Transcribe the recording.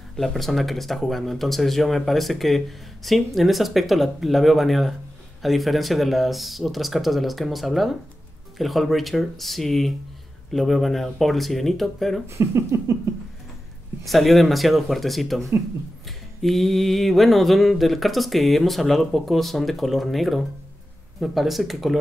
La persona que le está jugando. Entonces yo me parece que sí, en ese aspecto la veo baneada. A diferencia de las otras cartas de las que hemos hablado, el Hullbreacher sí lo veo baneado. Pobre el sirenito, pero salió demasiado fuertecito. Y bueno, de las cartas que hemos hablado poco son de color negro. Me parece que color